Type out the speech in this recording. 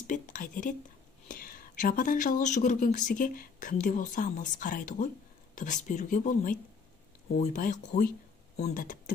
Пе еді, қайтер еді? Жападан жалғыз жүгірген кісіге кім де болса амалсыз қарайды ғой, дыбыс беруге болмайды. Ойбай, қой, онда тіпті.